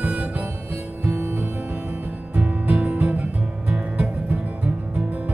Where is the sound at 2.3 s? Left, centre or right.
Right.